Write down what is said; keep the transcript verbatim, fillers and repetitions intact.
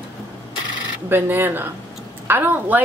Banana. I don't like